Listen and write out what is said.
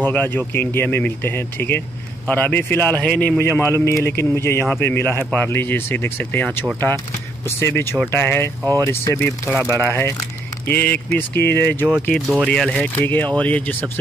होगा जो कि इंडिया में मिलते हैं, ठीक है। और अभी फ़िलहाल है नहीं, मुझे मालूम नहीं है, लेकिन मुझे यहाँ पे मिला है पार्ली, जैसे देख सकते हैं यहाँ छोटा, उससे भी छोटा है और इससे भी थोड़ा बड़ा है। ये एक पीस की जो कि 2 रियल है, ठीक है। और ये जो सबसे